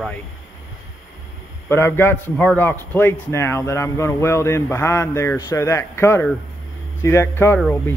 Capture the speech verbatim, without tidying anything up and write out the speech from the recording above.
Right. But I've got some Hardox plates now that I'm gonna weld in behind there so that cutter, see that cutter will be